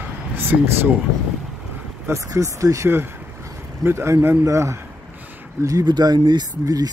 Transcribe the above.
Think so. Das christliche Miteinander, liebe deinen Nächsten wie dich.